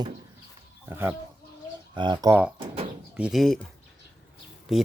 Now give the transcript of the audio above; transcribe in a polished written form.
นะครับ ก็ ปีที่